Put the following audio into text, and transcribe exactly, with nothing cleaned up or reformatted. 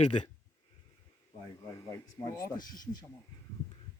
Girdi. Vay vay vay İsmail Usta. O altı şişmiş ama.